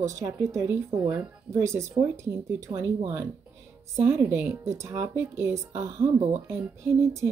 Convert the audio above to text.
Chapter 34, verses 14 through 21. Saturday, the topic is a humble and penitent.